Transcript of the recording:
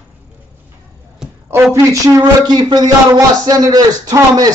OPC rookie for the Ottawa Senators, Thomas.